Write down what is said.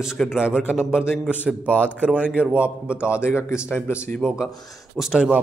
इसके ड्राइवर का नंबर देंगे, उससे बात करवाएंगे और वो आपको बता देगा किस टाइम रिसीव होगा, उस टाइम आप।